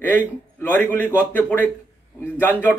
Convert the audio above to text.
এই লরিগুলি গর্তে পড়ে যানজট।